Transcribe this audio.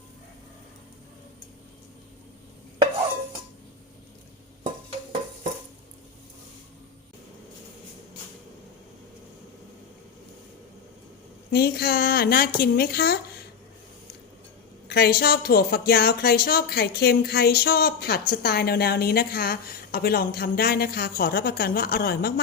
นี่ค่ะ น่ากินไหมคะ ใครชอบถั่วฝักยาว ใครชอบไข่เค็ม ใครชอบผัดสไตล์แนวๆนี้นะคะ เอาไปลองทำได้นะคะ ขอรับประกันว่าอร่อยมากๆ